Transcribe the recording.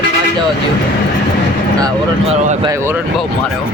જવા દ્યો. હા, ઓરન વાળો હોય ભાઈ, ઓરન બહુ મારે હો.